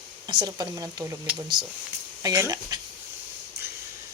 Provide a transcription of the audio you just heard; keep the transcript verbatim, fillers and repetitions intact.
Ang sarap pa naman ng tulog ni Bunso. Ayan na.